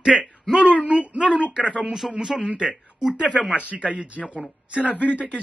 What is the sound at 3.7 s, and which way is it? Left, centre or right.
Speech, right.